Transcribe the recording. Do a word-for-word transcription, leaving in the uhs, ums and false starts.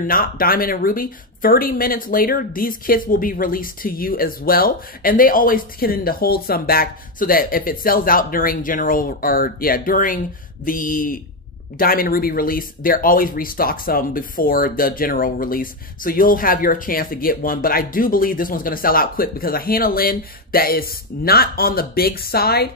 Not Diamond and Ruby, thirty minutes later, these kits will be released to you as well. And they always tend to hold some back so that if it sells out during general or yeah, during the Diamond Ruby release, they're always restock some before the general release. So you'll have your chance to get one. But I do believe this one's gonna sell out quick because a Hannah Lynn that is not on the big side.